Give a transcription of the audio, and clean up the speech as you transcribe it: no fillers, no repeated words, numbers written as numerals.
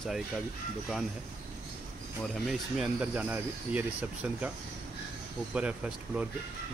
चाय का भी दुकान है और हमें इसमें अंदर जाना है अभी। ये रिसेप्शन का ऊपर है फर्स्ट फ्लोर पे।